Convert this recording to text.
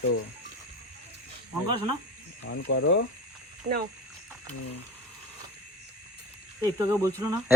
তো অন করো না, অন করো। নাও। একটু আগে বলছিল না।